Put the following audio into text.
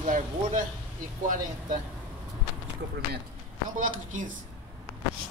Largura e 40 de comprimento. É um bloco de 15.